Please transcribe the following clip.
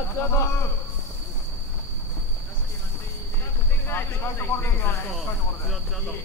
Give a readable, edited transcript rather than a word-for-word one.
近いところでいいよ。近いところで。